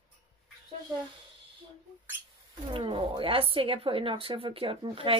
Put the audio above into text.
Så. Åh, jeg er sikker på, at I nok skal få gjort dem.